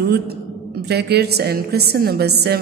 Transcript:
Brackets and question number 7.